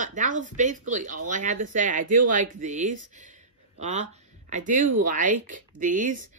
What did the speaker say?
That was basically all I had to say. I do like these. I do like these.